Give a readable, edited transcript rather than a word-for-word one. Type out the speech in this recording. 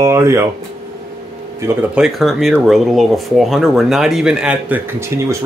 Audio. If you look at the plate current meter, we're a little over 400. We're not even at the continuous